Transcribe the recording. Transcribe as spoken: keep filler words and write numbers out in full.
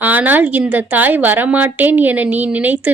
ஆனால் இந்த தாய் வரமாட்டேன் என நீ நினைத்து.